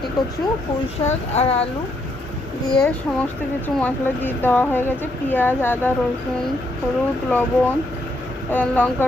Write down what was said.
কচু, পুঁই শাক আর আলু দিয়ে সমস্ত কিছু মশলা দিয়ে দেওয়া হয়ে গেছে। পেঁয়াজ, আদা, রসুন, হলুদ, লবণ, লঙ্কা।